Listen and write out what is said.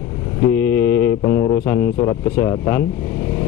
Di pengurusan surat kesehatan.